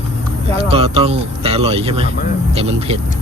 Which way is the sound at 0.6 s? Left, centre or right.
Centre.